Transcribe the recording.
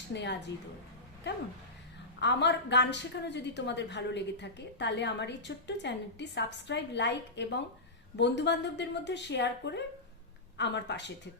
স্নেহাদ্রি দোল। কেমন? আমার গান শেখানো যদি তোমাদের ভালো লেগে থাকে তাহলে আমার এই ছোট্ট চ্যানেলটি সাবস্ক্রাইব, লাইক এবং বন্ধুবান্ধবদের মধ্যে শেয়ার করে আমার পাশে থেকো।